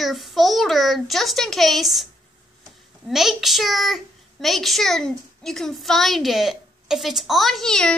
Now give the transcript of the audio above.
Your folder, just in case. Make sure you can find it. If it's on here,